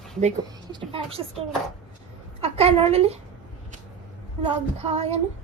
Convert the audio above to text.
ಬೇಕು. ಬ್ಯಾಡ್ ಸಿಸ್ಟರ್. ಅಕ್ಕ ಎಲ್ಲ ನೋಡಲಿ. Vlog hi.